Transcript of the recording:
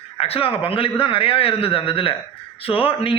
ஆக்சுவலாக அவங்க பங்களிப்பு தான் நிறையாவே இருந்தது அந்த இதில். ஸோ நீங்கள்.